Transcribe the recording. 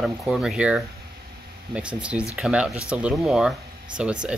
Bottom corner here, MixSense needs to come out just a little more, so it's